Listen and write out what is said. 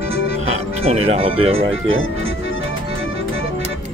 Hot $20 bill right there.